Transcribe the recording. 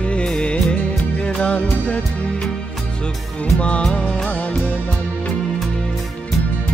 Erandathi සුකුමාල.